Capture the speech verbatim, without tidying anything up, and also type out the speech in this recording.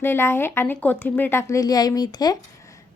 आहे आणि कोथिंबीर टाकलेली आहे मी इथे.